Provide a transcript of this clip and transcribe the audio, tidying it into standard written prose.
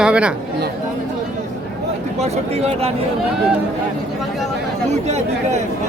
হবে না।